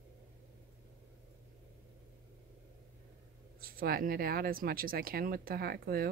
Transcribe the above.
Flatten it out as much as I can with the hot glue.